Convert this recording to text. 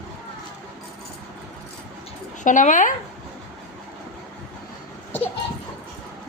সোনামা।